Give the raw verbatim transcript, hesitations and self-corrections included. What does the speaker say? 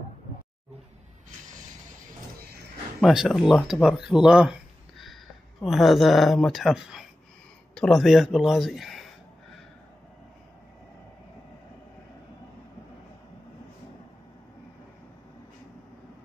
ما شاء الله تبارك الله. وهذا متحف تراثيات بلغازي.